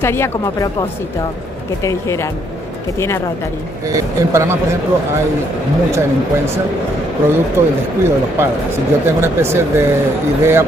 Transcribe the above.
Gustaría como propósito que te dijeran que tiene Rotary? En Panamá, por ejemplo, hay mucha delincuencia producto del descuido de los padres. Yo tengo una especie de idea.